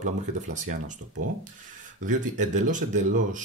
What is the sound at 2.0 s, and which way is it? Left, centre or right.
Speech, right.